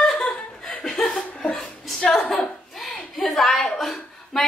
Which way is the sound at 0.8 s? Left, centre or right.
Centre.